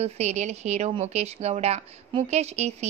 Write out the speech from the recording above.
Serial hero Mukesh Gowda. Mukesh ఈ